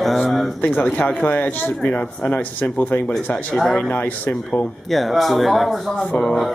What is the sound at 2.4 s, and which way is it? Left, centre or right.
Speech, left.